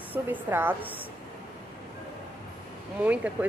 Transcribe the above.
Substratos. Muita coisa.